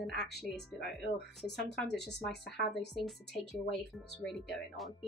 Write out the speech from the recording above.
And actually it's a bit like, oh, so sometimes it's just nice to have those things to take you away from what's really going on.